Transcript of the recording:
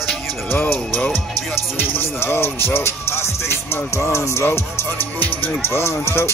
Go, go. Go, go. Go, go.